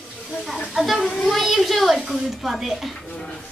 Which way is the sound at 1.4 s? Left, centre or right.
Centre.